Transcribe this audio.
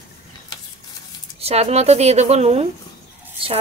স্বাদ মতো দিয়ে দেবো নুন।